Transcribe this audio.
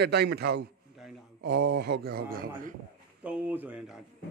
တိုင်းမထားဘူး တိုင်းလာ ဩဟုတ်ကဲ့ဟုတ်ကဲ့ဟုတ်ကဲ့ သုံးဆိုရင်ဒါ။